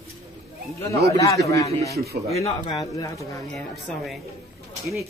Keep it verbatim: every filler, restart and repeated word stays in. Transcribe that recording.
You're not allowed Nobody's given me around here. permission for that. You're not allowed, allowed around here. I'm sorry. You need